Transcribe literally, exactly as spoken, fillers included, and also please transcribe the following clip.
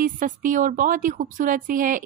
सस्ती और बहुत ही खूबसूरत सी है।